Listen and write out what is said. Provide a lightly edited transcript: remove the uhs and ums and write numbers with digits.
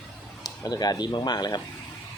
บรรยากาศดีมากๆเลยครับ